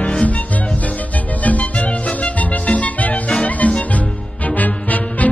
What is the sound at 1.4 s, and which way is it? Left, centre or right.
Music, left.